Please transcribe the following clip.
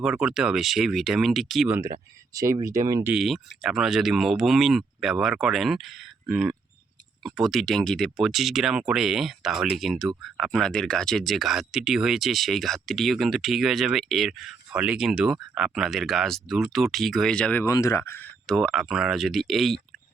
ব্যবহার করতে হবে। সেই ভিটামিনটি কী বন্ধুরা? সেই ভিটামিনটি আপনারা যদি মোবোমিন ব্যবহার করেন প্রতি ট্যাঙ্কিতে 25 গ্রাম করে, তাহলে কিন্তু আপনাদের গাছের যে ঘাটতিটি হয়েছে সেই ঘাটতিটিও কিন্তু ঠিক হয়ে যাবে। এর ফলে কিন্তু আপনাদের গাছ দ্রুত ঠিক হয়ে যাবে বন্ধুরা। তো আপনারা যদি এই